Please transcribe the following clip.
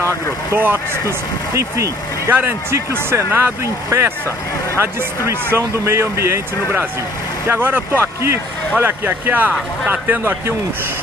Agrotóxicos, enfim, garantir que o Senado impeça a destruição do meio ambiente no Brasil. E agora eu tô aqui, olha aqui, tá tendo aqui um